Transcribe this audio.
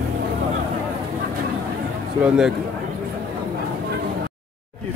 Su la nekk.